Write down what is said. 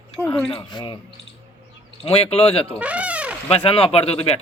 કોણ કોણ? ના, હું એકલો જ હતો, ભજન વાપરતો હતો બેઠો.